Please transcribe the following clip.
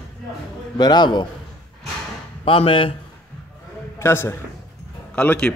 Μπράβο. Πάμε. Πιάσε. Καλό kip.